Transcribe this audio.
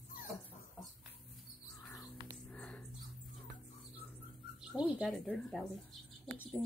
Oh, you got a dirty belly. What you been